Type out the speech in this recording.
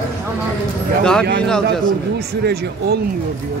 Ya Daha büyüğünü alacağız. Durduğu sürece olmuyor diyor.